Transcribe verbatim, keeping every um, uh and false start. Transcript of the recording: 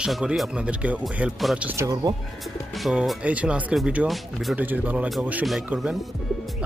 আশা করি আপনাদেরকে হেল্প করার চেষ্টা করব। তো এই ছিল আজকের ভিডিও। ভিডিওটি যদি ভালো লাগে অবশ্যই লাইক করবেন।